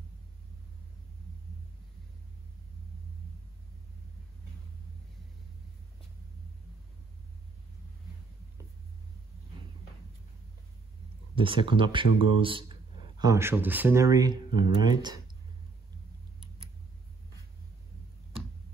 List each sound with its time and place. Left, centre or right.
11.3 s speech: right